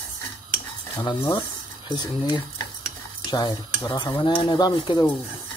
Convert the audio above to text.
على النار، بحيث ان إيه، مش عارف بصراحة، وأنا بعمل كده.